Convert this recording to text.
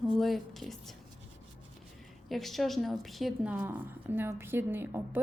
Липкість. Якщо ж необхідний опил,